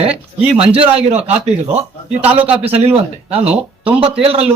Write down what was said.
ಈ ಮಂಜೂರಾಗಿರೋ ಕಾಪಿಗಳು ಈ ತಾಲೂಕು ಆಫೀಸಲ್ಲಿ ಇಲ್ವಂತೆ. ನಾನು 97ರಲ್ಲಿ.